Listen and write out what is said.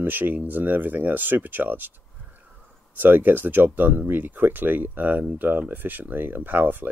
machines and everything that's supercharged. So it gets the job done really quickly and efficiently and powerfully.